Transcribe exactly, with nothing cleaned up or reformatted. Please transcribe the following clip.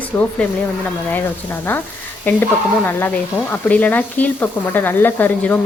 Slow ஃப்ளேம்லேயே வந்து நம்ம வேக வச்சுனா தான் ரெண்டு பக்கமும் நல்லா வேகும். அப்படி இல்லைனா கீழ் பக்கம் மட்டும் நல்லா கரிஞ்சிரும்.